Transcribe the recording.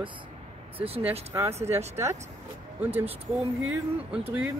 Zwischen der Straße der Stadt und dem Strom hüben und drüben.